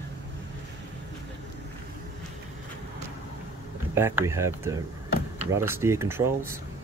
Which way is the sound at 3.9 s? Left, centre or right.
Centre.